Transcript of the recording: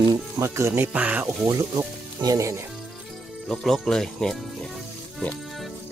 มาเกิดในป่าโอ้โหลกเนี่ย ลกๆเลยเนี่ย